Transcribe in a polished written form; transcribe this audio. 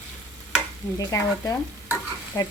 म्हणजे काय होतं?